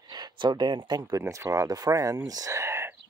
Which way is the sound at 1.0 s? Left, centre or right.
Right.